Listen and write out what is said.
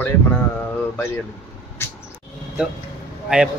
మన బయలుదేరింది. তো আয়া।